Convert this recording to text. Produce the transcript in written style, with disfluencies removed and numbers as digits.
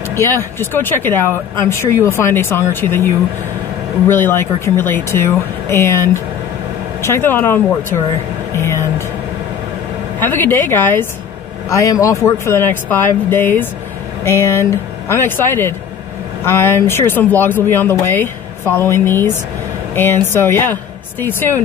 Yeah, just go check it out. I'm sure you will find a song or two that you really like or can relate to, and check them out on Warped Tour. And have a good day, guys. I am off work for the next 5 days, and I'm excited. I'm sure some vlogs will be on the way following these, and so yeah, stay tuned.